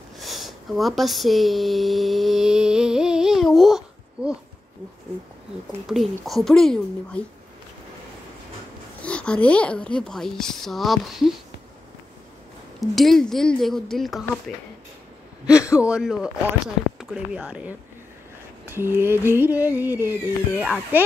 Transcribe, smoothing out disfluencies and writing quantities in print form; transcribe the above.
वापस से। ओ ओ खोपड़ी नहीं उड़नी भाई। अरे अरे भाई साहब, दिल दिल देखो, दिल कहाँ पे है। और लो, और सारे टुकड़े भी आ रहे हैं। धीरे धीरे धीरे धीरे आते।